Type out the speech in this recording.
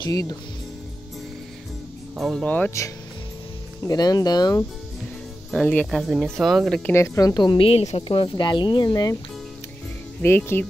Ó o lote, grandão. Ali a casa da minha sogra, que nós plantou milho, só que umas galinhas, né? Veio aqui.